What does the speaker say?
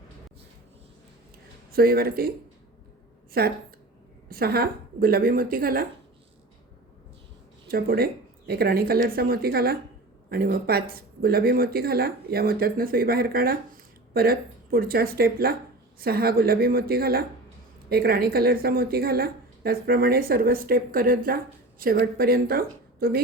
सुईवरती 7 6 गुलाबी मोती घाला, च्या पुढे एक राणी कलरचा मोती घाला आणि मग 5 गुलाबी मोती घाला. या मोत्यातनं सुई बाहेर काढा. परत पुढच्या स्टेपला 6 गुलाबी मोती घाला, एक राणी कलरचा मोती घाला. त्याचप्रमाणे सर्व स्टेप करत जा शेवटपर्यंत तुम्ही.